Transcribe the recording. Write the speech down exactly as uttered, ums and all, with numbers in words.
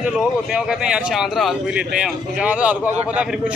जो लोग होते हैं वो कहते हैं यार चांद रात को ही लेते हैं हम, तो चांद रात को आपको पता है फिर कुछ।